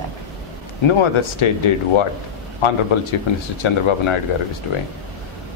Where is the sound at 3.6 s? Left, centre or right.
Left.